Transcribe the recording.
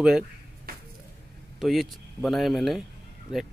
Bag. तो ये बनाए मैंने।